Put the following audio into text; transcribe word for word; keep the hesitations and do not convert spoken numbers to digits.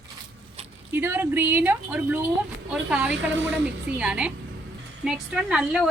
ഇത് ഒരു ഗ്രീനും ഒരു ബ്ലൂവും ഒരു കാവി കളറും കൂടെ മിക്സിംഗ് ആണ്. നെക്സ്റ്റ് വൺ നല്ല.